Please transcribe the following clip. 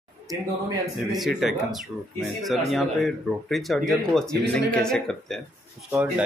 इन दोनों में ABC take institute में सर यहाँ पे रोटरी चार्जर को असेंबलिंग कैसे करते हैं उसका।